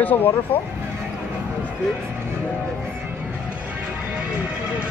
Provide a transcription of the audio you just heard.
There's a waterfall.